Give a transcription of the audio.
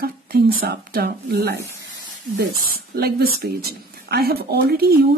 Cut things up down like this page. I have already used.